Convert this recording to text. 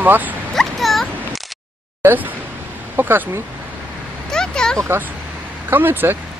Masz? To. Jest? Pokaż mi. To. Pokaż. Kamyczek.